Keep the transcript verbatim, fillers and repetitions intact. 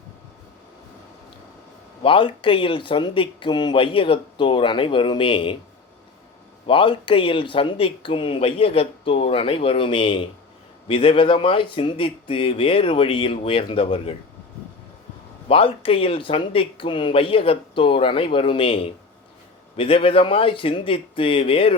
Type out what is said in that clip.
வாழ்க்கையில் சந்திக்கும் வையகத்தோர் அனைவருமே, வாழ்க்கையில் சந்திக்கும் வையகத்தோர் அனைவருமே விதவிதமாய் சிந்தித்து வேறு வழியில் உயர்ந்தவர்கள். வாழ்க்கையில் சந்திக்கும் வையகத்தோர் அனைவருமே விதவிதமாய் சிந்தித்து வேறு.